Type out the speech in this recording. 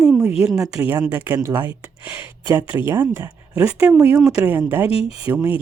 Неймовірна троянда Кендлайт. Ця троянда росте в моєму трояндарії сьомий.